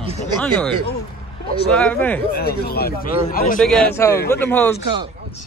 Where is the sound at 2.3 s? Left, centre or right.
Left.